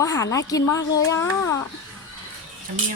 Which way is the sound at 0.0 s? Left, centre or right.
Centre.